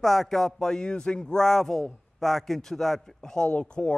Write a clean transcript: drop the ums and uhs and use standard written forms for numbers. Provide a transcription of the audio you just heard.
Back up by using gravel back into that hollow core.